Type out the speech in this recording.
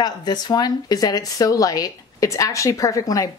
About this one is that it's so light. It's actually perfect when I